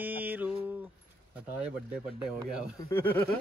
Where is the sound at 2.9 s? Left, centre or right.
Centre.